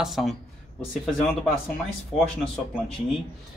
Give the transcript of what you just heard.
Você fazer uma adubação mais forte na sua plantinha aí.